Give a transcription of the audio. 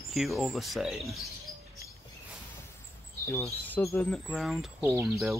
Cute all the same. You're a southern ground hornbill.